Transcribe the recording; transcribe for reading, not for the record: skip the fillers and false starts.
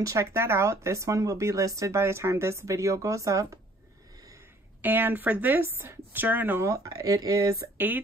Check that out. This one will be listed by the time this video goes up. And for this journal, it is